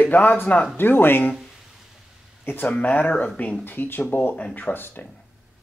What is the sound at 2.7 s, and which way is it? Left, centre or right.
Speech, left.